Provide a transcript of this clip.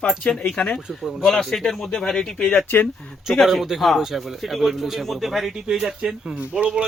পাচ্ছেন এইখানে। প্রচুর পরিমাণে গলার সেটের মধ্যে ভ্যারাইটি পেয়ে যাচ্ছেন, ঠিক আছে? চোকারের মধ্যে এখানে রয়েছে available city gold চুড়ির মধ্যে ভ্যারাইটি পেয়ে যাচ্ছেন। বড় বড়।